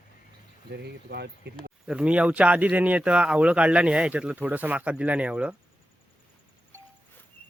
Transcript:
तर मी यावच्या आधी त्यांनी आता आवळं काढला नाही आहे, याच्यातलं थोडंसं माकात दिला नाही आवळं.